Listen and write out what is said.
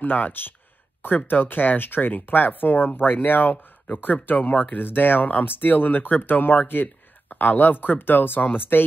Notch crypto cash trading platform. Right now, the crypto market is down. I'm still in the crypto market. I love crypto, so I'm gonna stay.